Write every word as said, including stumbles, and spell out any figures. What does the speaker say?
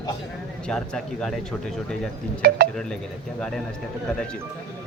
चार चाकी गाड्या छोट्या छोट्या ज्या तीन चार चिरडल्या गेल्या, त्या गाड्या नसत्या तर कदाचित.